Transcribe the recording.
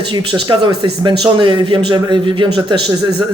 Ci przeszkadzał, jesteś zmęczony, wiem, że też.